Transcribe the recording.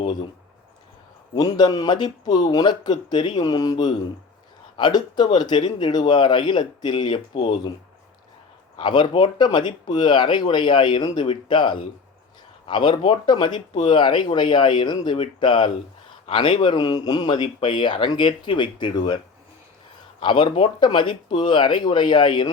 போதும். உந்தன் மதிப்பு உனக்கு தெரியும் முன்பு அடுத்தவர் தெரிந்திடுவார் அகிலத்தில் எப்போதும். அவர் போட்ட மதிப்பு அரைகுறையாய் இருந்து விட்டால், அவர் போட்ட மதிப்பு அரைகுறையாய் இருந்து விட்டால் அனைவரும் உன் மதிப்பை அரங்கேற்றி வைத்திடுவர். அவர் போட்ட மதிப்பு அரைகுறையாய்.